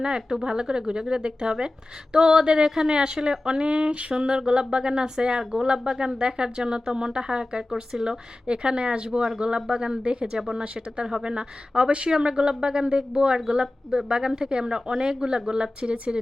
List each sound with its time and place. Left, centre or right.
0.0 s speech: centre
10.3 s speech: centre
10.6 s speech: right
12.1 s speech: centre